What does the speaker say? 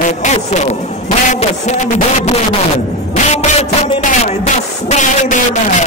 And also from the San Miguel Beermen, number 29, the Spider-Man,